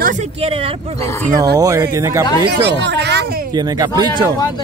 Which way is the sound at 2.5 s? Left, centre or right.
Right.